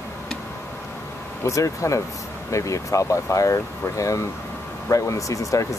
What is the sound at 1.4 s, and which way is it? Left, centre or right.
Speech, left.